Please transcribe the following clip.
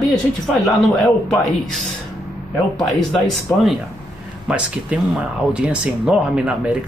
E a gente vai lá no El País, é o país da Espanha, mas que tem uma audiência enorme na América.